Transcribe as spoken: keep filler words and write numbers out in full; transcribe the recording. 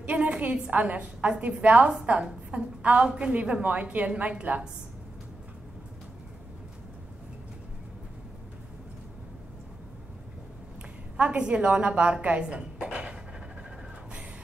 Enigiets anders as die welstand van elke liewe maatjie in my klas. Ek is Jelana Barkhuizen.